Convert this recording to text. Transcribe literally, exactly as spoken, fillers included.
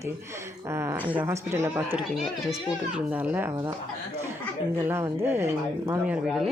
அங்கே ஹாஸ்பிட்டலில் பார்த்துருப்பீங்க, ட்ரெஸ் போட்டுட்டு இருந்தால அவள் தான். இங்கெல்லாம் வந்து மாமியார் வீடுல.